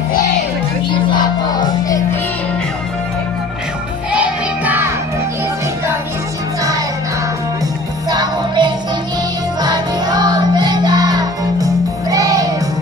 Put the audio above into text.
Ей, и злато още ти. Ей, извика мишчица една, само Брейв си ни извади от беда. Брейв.